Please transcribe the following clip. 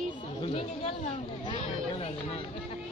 Ini jalan.